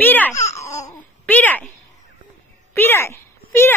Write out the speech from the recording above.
Pidai. Pidai. Pidai. Pidai.